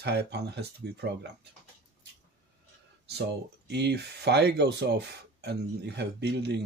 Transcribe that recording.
Entire panel has to be programmed. So if fire goes off and you have building